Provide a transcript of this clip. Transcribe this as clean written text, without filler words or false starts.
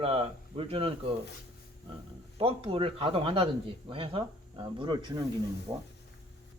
물 주는 그 펌프를 가동한다든지 뭐 해서 물을 주는 기능이고.